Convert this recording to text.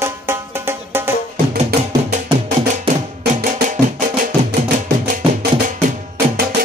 (no speech)